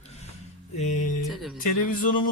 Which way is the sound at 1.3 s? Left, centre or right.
Centre.